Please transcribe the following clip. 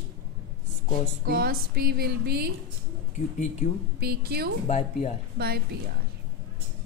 Cos P. Cos P will be Q PQ PQ by PR. By PR.